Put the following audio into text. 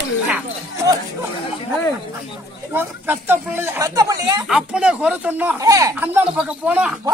ஒரு பெத்த பிள்ளைய அப்பனே குறை சொன்னோம், அந்த பக்கம் போனா.